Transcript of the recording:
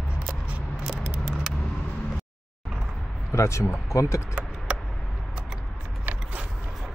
Vraćamo kontakt.